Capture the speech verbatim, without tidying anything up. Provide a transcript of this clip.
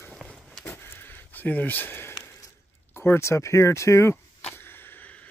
See, there's quartz up here too.